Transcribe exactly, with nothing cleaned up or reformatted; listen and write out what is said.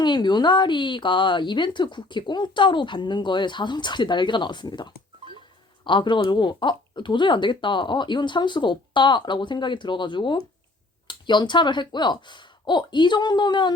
묘나리가 이벤트 쿠키 공짜로 받는 거에 사성짜리 날개가 나왔습니다. 아, 그래가지고 아, 도저히 안 되겠다. 어, 이건 참을 수가 없다 라고 생각이 들어가지고 연차를 했고요. 어, 이 정도면.